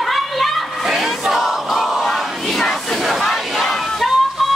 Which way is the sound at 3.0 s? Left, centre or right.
Centre.